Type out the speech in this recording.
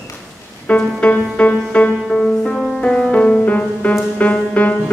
(no speech)